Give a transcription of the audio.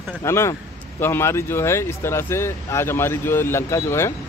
है ना। तो हमारी जो है इस तरह से आज हमारी जो लंका जो है।